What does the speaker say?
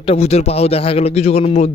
একটা ভূতের পাও দেখা গেল কিছুক্ষণের মধ্যে।